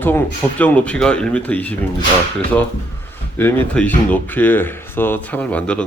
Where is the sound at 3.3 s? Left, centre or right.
Centre.